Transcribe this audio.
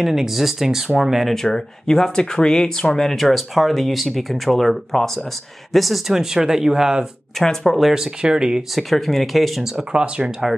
An existing Swarm Manager, you have to create Swarm Manager as part of the UCP controller process. This is to ensure that you have transport layer security, secure communications across your entire